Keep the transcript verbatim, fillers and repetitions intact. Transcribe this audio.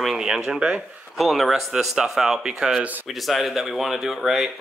The engine bay, pulling the rest of this stuff out because we decided that we want to do it right.